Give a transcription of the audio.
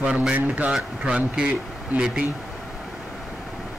Ferment का tranquillity.